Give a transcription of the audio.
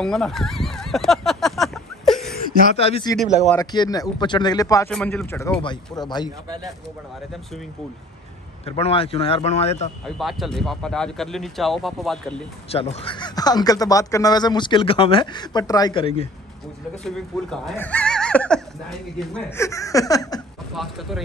ना। यहाँ पे अभी सीढ़ी भी लगवा रखी है इनने ऊपर चढ़ने के लिए, 5वें मंजिल पर चढ़ गया वो भाई पूरा भाई। यहाँ पहले वो बनवा रहे थे हम स्विमिंग पूल, फिर बनवाया क्यों ना यार, बनवा देता। अभी बात चल रही है, पापा आज कर लो, नीचे आओ पापा बात कर ले। चलो अंकल तो बात करना वैसे मुश्किल काम है, पर ट्राई करेंगे। पूछ लो कि स्विमिंग पूल कहाँ है? नहाएंगे किसमें? अब फास्ट तो।